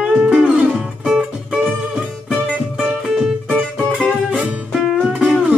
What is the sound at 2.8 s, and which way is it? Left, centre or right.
Music, centre.